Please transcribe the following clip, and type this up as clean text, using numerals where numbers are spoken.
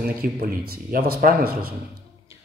Працівників поліції. Я вас правильно зрозумів?